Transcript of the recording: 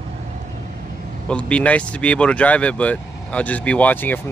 Well, it'd be nice to be able to drive it, but I'll just be watching it from